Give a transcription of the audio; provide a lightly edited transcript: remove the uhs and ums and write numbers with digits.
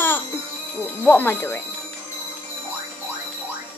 What am I doing?